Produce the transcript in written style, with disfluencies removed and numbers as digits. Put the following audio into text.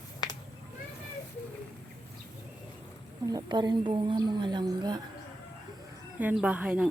Wala pa rin bunga, mga langga. Yan bahay ng